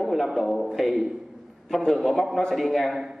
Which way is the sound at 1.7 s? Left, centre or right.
Centre.